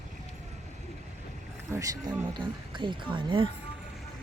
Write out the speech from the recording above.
Karşıda Modern Kayıkhane.